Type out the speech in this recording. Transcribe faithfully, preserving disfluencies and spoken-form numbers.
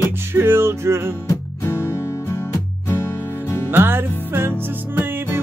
Children. My defenses may be.